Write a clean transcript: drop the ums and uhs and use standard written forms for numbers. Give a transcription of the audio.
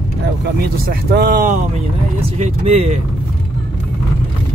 É o caminho do sertão, menino, é desse jeito mesmo.